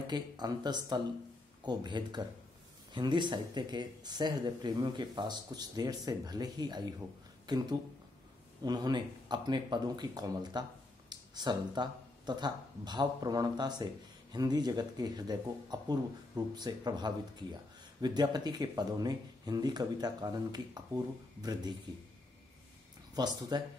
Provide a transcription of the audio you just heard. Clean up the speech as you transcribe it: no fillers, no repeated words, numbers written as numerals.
के अंतस्थल को भेद कर हिंदी साहित्य के सहृदय प्रेमियों के पास कुछ देर से भले ही आई हो, किंतु उन्होंने अपने पदों की कोमलता, सरलता तथा भाव प्रवणता से हिंदी जगत के हृदय को अपूर्व रूप से प्रभावित किया। विद्यापति के पदों ने हिंदी कविता कानन की अपूर्व वृद्धि की। वस्तुतः।